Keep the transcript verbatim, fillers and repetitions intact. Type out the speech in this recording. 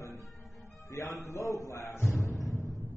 Beyond Glow Glass.